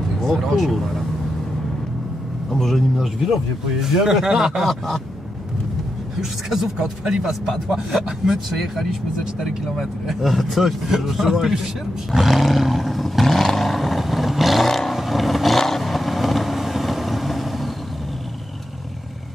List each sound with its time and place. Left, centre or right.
0.2 s a sound: centre
0.5 s speech: centre
2.5 s speech: centre
3.8 s speech: centre
4.6 s speech: centre
6.5 s speech: centre
9.2 s speech: centre
9.8 s speech: centre
13.4 s vehicle: centre